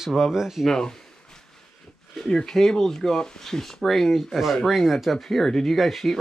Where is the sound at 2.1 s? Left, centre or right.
Centre.